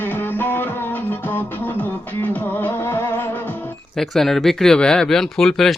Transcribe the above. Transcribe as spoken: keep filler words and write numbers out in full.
দেখছেন, এটা বিক্রি হবে। হ্যাঁ everyone, full fresh.